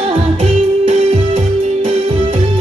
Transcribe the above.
Thinh.